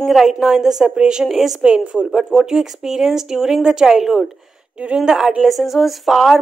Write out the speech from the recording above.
Right now in the separation is painful, but what you experienced during the childhood, during the adolescence was far